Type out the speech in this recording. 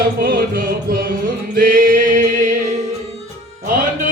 మును పొంది.